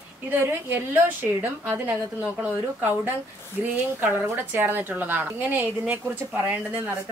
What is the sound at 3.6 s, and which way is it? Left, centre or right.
A woman's voice, centre.